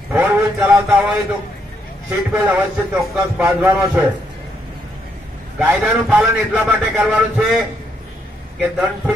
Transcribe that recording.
Four wheel ચલાવતા હોય તો સીટ બેલ્ટ અવશ્ય ચોક્કસ બાંધવાનો છે. કાયદાનું પાલન એટલા માટે કરવાનું છે કે દંડથી.